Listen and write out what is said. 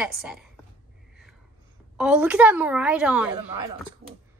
Set. Oh, look at that Miraidon. Yeah, the Miraidon's cool.